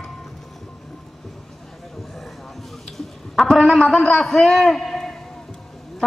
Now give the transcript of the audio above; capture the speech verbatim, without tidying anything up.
அப்புறம் என்ன மதன் ராசு?